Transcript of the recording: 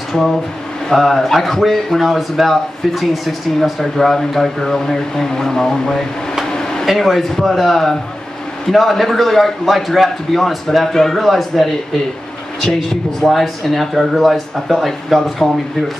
12. I quit when I was about 15, 16. I started driving, got a girl and everything, and went on my own way. Anyways, but you know, I never really liked rap, to be honest, but after I realized that it changed people's lives, and after I realized I felt like God was calling me to do it,